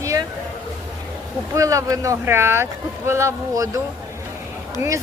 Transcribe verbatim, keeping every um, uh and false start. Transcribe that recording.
Купила виноград, купила воду. Мені.